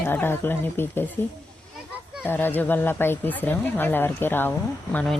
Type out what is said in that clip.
తాటాకులన్నీ పీకేసి రాజు బల్ల పైకి విసిరాం. మళ్ళీ ఎవరికి రావు. మనం.